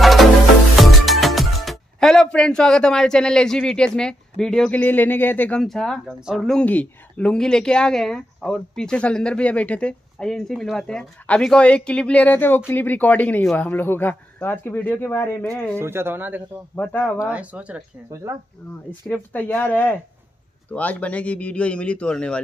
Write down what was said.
Hello friend, स्वागत है हमारे चैनल SGVTS में। वीडियो के लिए लेने गए थे गमछा और लुंगी, लुंगी लेके आ गए हैं और पीछे शैलेंद्र भैया बैठे थे, आइए इनसे मिलवाते हैं। अभी को एक क्लिप ले रहे थे, वो क्लिप रिकॉर्डिंग नहीं हुआ हम लोगों का। तो आज की वीडियो के बारे में सोचा था ना, देखा तो बता हुआ। नहीं, सोच रखे हैं। सोच ला। हाँ, स्क्रिप्ट तैयार है। तो आज बनेगी वीडियो इमली तोड़ने वाली।